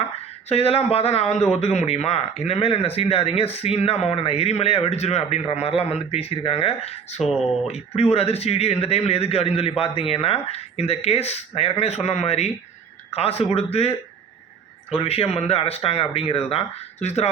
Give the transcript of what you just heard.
So இதெல்லாம் பார்த்தா நான் வந்து ஒத்துக்க முடியுமா? இனிமேல் என்ன சீண்டாதீங்க, சீன்னா அவனை நான் எரிமலையாக வெடிச்சிருவேன் அப்படின்ற மாதிரிலாம் வந்து பேசியிருக்காங்க. ஸோ இப்படி ஒரு அதிர்ச்சி வீடியோ இந்த டைமில் எதுக்கு அப்படின்னு சொல்லி பார்த்தீங்கன்னா, இந்த கேஸ் நான் ஏற்கனவே சொன்ன மாதிரி காசு கொடுத்து ஒரு விஷயம் வந்து அடைச்சிட்டாங்க அப்படிங்கிறது தான். சுசித்ரா.